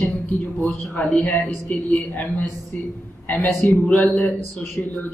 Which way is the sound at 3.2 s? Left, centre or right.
Left.